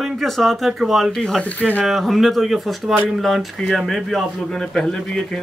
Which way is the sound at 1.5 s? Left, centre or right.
Centre.